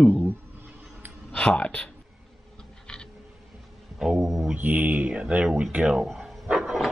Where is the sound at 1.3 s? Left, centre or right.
Left.